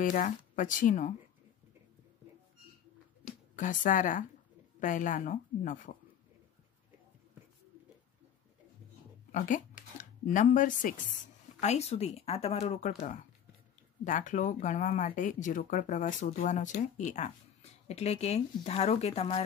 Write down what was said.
વેરા પછીનો ઘસારા પહેલાંનો નફો. Okay, number 6. અહીં સુધી આ તમારો રોકડ પ્રવાહ દાખલો ગણવા માટે જે રોકડ પ્રવાહ શોધવાનો છે એ આ, એટલે કે ધારો કે તમારા